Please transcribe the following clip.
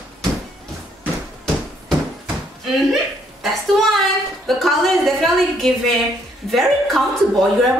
That's the one. The color is definitely giving very comfortable. You're able